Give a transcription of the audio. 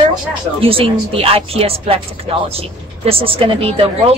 Using the IPS Black technology. This is going to be the world.